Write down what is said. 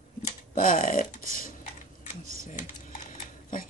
But let's see if I